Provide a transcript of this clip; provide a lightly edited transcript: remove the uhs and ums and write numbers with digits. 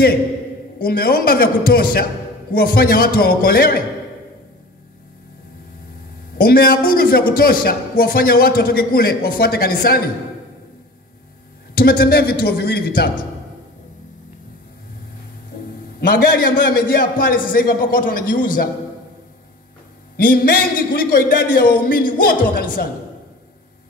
Je, umeomba vya kutosha kuwafanya watu waokolewe? Umeabudu vya kutosha kuwafanya watu watoke kule wafuate kanisani? Tumetembea vituo viwili vitatu, magari ambayo yamejaa pale sasa hivi ambako watu wanajiuza ni mengi kuliko idadi ya waumini wote wa kanisani.